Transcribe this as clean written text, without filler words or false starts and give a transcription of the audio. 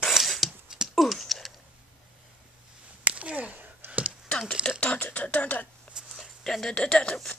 Oof. Dun, dun, dun, dun, dun, dun, dun, dun, dun, dun, dun.